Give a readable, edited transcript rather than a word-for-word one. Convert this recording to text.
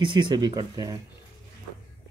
किसी से भी करते हैं।